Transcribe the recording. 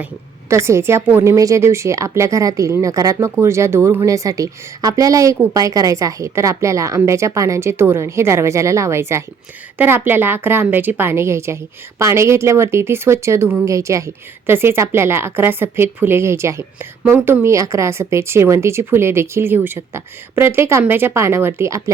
तसेच या पौर्णिमेच्या दिवशी आपल्या घरातील नकारात्मक ऊर्जा दूर होण्यासाठी आपल्याला एक उपाय करायचा आहे. तर आपल्याला आंब्याच्या पानांचे तोरण हे दरवाजाला लावायचं आहे. तर आपल्याला 11 आंब्याची पाने घ्यायची आहे. पाने घेतल्यावरती ती स्वच्छ धुवून घ्यायची आहे. तसेच आपल्याला 11 सफेद फुले घ्यायची आहे. मग तुम्ही 11 सफेद शेवंतीची फुले देखील घेऊ शकता. प्रत्येक आंब्याच्या पानावरती आपल्याला